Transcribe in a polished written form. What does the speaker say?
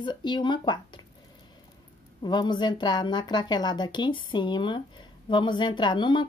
E uma 4. Vamos entrar na craquelada aqui em cima, vamos entrar numa